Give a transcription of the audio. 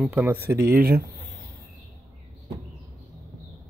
Limpa na cereja.